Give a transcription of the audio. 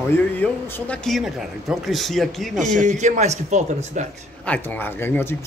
E eu sou daqui, né, cara? Então eu cresci aqui, nasci aqui. E o que mais que falta na cidade? Ah, então, nós temos que